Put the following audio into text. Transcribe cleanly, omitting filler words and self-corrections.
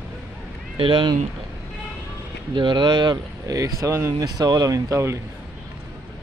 Eran, de verdad, estaban en un estado lamentable.